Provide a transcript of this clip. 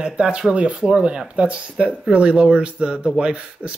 That's really a floor lamp. That really lowers the wife.